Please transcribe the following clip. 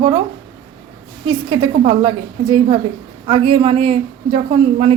বড় পিস খেতে খুব ভালো লাগে। যেইভাবে আগে মানে যখন মানে।